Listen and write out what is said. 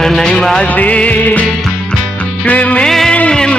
နိုင်ပါစေ။ ရွှေမင်း။